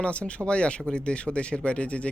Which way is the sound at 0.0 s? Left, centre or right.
Left.